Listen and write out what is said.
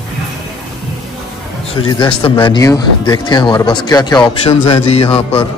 So ji, that's the menu. देखते हैं हमारे पास क्या क्या ऑप्शंस हैं जी यहाँ पर।